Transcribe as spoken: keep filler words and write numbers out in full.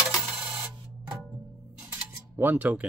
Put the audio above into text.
One token.